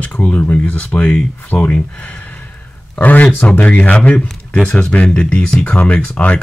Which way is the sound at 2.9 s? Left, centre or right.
Left.